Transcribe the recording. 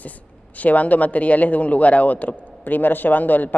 Llevando materiales de un lugar a otro. Primero llevando el